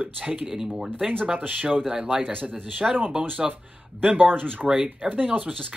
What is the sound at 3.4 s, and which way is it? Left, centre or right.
Speech, centre.